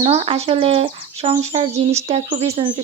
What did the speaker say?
আসলে সংসার জিনিসটা খুবই সেন্সিটিভ।